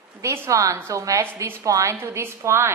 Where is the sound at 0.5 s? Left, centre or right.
Right.